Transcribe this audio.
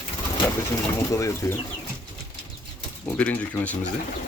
Kardeşimiz yumurtada yatıyor. Bu birinci kümesimizdi.